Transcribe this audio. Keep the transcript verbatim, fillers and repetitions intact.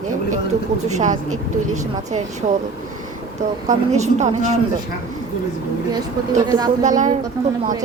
একটু কচু শাক, একটু ইলিশ মাছের ঝোল, তো কম্বিনেশনটা অনেক সুন্দর। তো দুপুরবেলার খুব মজা।